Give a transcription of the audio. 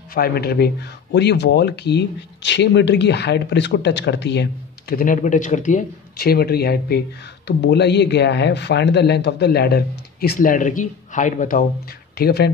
5 metre पे, और ये वॉल की 6 मीटर की हाइट पर इसको टच करती है। कितने हाइट पर टच करती है? 6 मीटर की हाइट पे। तो बोला ये गया है find the length of the ladder, इस लैडर की हाइट बताओ। ठीक है फ्रेंड।